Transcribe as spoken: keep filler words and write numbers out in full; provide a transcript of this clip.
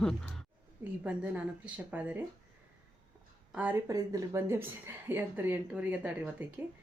ಈಗ ಬಂದು ನಾನು ಫ್ರೆಶ್ ಅಪ್ ಆದೆ ರೀ. ಆರಿ ಪರಿದಲ್ಲಿ ಬಂದು ಎಬ್ಸಿದೆ, ಎದ್ರಿ ಎಂಟೂವರೆಗೆ ಎದ್ದಾಡ್ರಿ ಇವತ್ತಕ್ಕೆ.